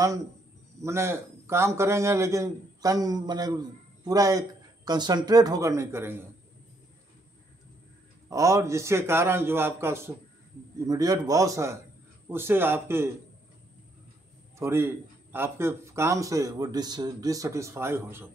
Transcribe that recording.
मैंने काम करेंगे लेकिन तन मैंने पूरा एक कंसंट्रेट होकर नहीं करेंगे, और जिसके कारण जो आपका इमीडिएट बॉस है उससे आपके थोड़ी आपके काम से वो डिससेटिस्फाई हो सकता।